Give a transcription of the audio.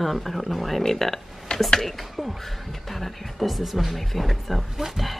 I don't know why I made that mistake. Oh, get that out of here. This is one of my favorites though. What the heck?